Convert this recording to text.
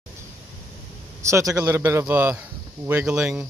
So I took a little bit of a wiggling.